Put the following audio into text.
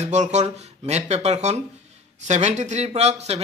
বৰ্ষৰ মেথ পেপাৰখন 73ৰ পৰা।